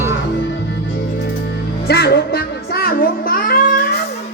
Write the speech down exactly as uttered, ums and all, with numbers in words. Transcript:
ซาหลวงบังซาหลวงบัง